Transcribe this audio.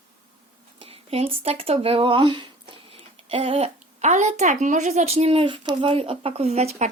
Więc tak to było. Ale tak, może zaczniemy już powoli odpakowywać paczki.